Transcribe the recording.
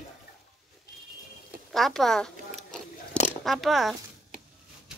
पापा, पापा।